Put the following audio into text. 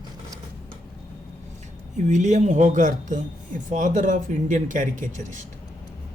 ಈ William Hogarth, ಈ father of Indian caricaturist.